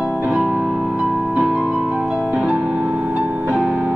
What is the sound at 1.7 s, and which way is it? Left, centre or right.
Music, right.